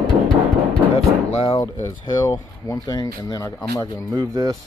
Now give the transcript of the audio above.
That's loud as hell, one thing, and then I'm not gonna move this.